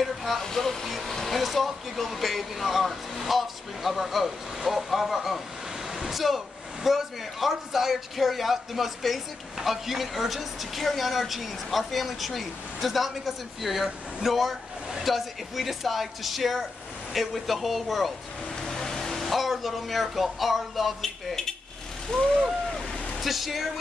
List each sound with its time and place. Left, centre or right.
0.0 s speech: centre
18.6 s speech: centre
23.2 s speech: centre